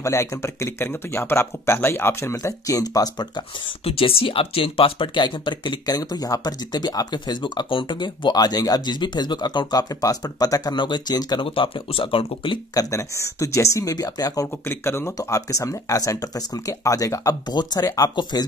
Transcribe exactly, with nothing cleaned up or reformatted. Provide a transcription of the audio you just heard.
वाले आइकन पर क्लिक करेंगे तो यहाँ पर आपको पहला ही ऑप्शन मिलता है चेंज पासवर्ड का। तो जैसे ही आप चेंज पासवर्ड के आइकन पर क्लिक करेंगे तो यहाँ पर जितने भी आपके फेसबुक अकाउंट होंगे वो आ जाएंगे। अब जिस भी फेसबुक अकाउंट का आपने पासवर्ड पता करना होगा, चेंज करना होगा, तो आपने उस अकाउंट को क्लिक कर देना है। तो जैसे ही मैं भी अपने अकाउंट को क्लिक करूंगा तो आपके सामने ऐसा इंटरफेस खुल के आ जाएगा। अब बहुत सारे आपको फेसबुक।